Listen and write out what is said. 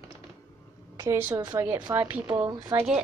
Okay, so if I get 5 people, if I get